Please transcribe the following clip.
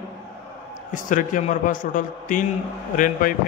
इस तरह की हमारे पास total 3 rain pipe है।